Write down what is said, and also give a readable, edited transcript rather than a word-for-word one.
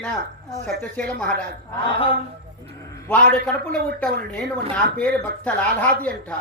సత్యశీల మహారాజు వాడి కడుపులో పుట్టవని నేను, నా పేరు భక్త లాలాది అంట.